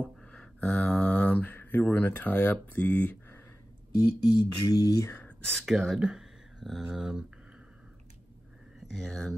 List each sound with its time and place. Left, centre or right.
0.3 s speech: centre
3.9 s a sound: left
5.7 s speech: centre
8.7 s speech: centre